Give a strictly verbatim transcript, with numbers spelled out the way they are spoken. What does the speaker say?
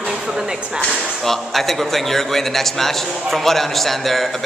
For the next match? Well, I think we're playing Uruguay in the next match. From what I understand, they're a bit